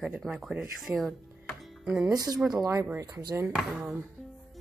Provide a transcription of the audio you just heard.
Created my Quidditch field. And then this is where the library comes in.